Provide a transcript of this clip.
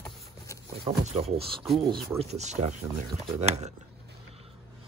Like almost a whole school's worth of stuff in there for that.